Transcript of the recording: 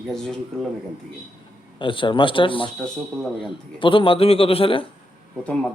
Graduation করলাম এখান থেকে। আচ্ছা, মাস্টার্স? মাস্টার্সও করলাম এখান থেকে। প্রথম মাধ্যমিক কত সালে? প্রথম।